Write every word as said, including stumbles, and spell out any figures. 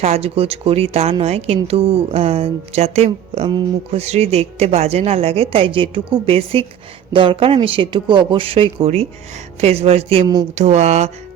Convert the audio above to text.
সাজগোজ করি তা নয়, কিন্তু যাতে মুখশ্রী দেখতে বাজে না লাগে তাই যেটুকু বেসিক দরকার আমি সেটুকু অবশ্যই করি। ফেস ওয়াশ দিয়ে মুখ ধোয়া।